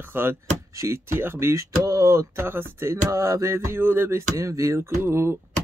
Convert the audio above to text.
אחד שהטיח באשתו תחת תאנה והביאו לבית דין והלקו.